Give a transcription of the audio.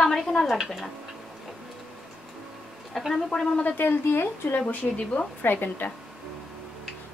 আমার এখানে আর লাগবে না। এখন আমি পরিমাণ মতো তেল দিয়ে চুলায় বসিয়ে দিব ফ্রাই প্যানটা।